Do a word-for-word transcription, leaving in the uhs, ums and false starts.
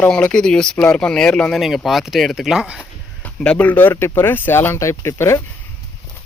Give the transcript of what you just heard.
உங்களுக்கு இது யூஸ்ஃபுல்லாக இருக்கும். நேரில் வந்து நீங்கள் பார்த்துட்டே எடுத்துக்கலாம். Double door tipper, Salem type tipper.